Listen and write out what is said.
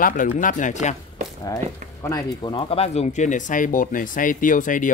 Lắp là đúng nắp như này chị em. Đấy, con này thì của nó các bác dùng chuyên để xay bột này, xay tiêu, xay điều.